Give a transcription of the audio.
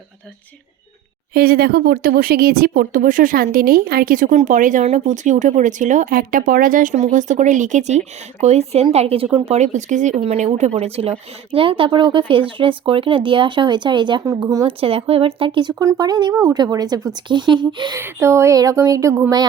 কথা হচ্ছে। এই যে দেখো পড়তে বসে গিয়েছি, পড়তে বসেও শান্তি নেই। আর কিছুক্ষণ পরে জানো না পুচকি উঠে পড়েছিল। একটা পড়া জাস্ট মুখস্থ করে লিখেছি কোয়েশ্চেন, তার কিছুক্ষণ পরে পুচকি মানে উঠে পড়েছিল। যাই হোক, তারপরে ওকে ফ্রেশ ট্রেশ করে কিনা দিয়ে আসা হয়েছে। আর এই যে এখন ঘুমোচ্ছে দেখো, এবার তার কিছুক্ষণ পরে দেখবো উঠে পড়েছে পুচকি। তো এরকম একটু ঘুমায়।